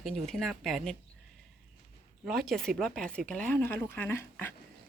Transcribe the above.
กันอยู่ที่หน้า8เนี่ย170 180กันแล้วนะคะ ลูกค้านะอ่ะ